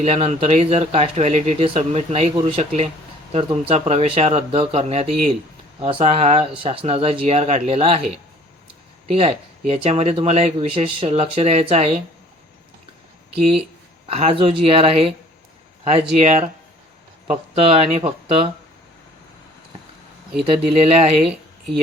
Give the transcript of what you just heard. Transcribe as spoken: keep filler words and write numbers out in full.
दिल्यानंतरही जर caste validity submit नाही करू शकले तर तुमचा प्रवेश हा रद्द करण्यात येईल, असा हा शासनाचा जी आर काढलेला आहे. ठीक आहे. याच्यामध्ये तुम्हाला एक विशेष लक्ष द्यायचं आहे की हा जो जी आर आहे, हा जी आर फक्त आणि फक्त इथं दिलेला आहे.